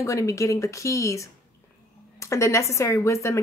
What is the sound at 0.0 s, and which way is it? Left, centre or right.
A woman's voice, left.